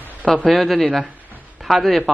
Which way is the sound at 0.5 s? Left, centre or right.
Centre.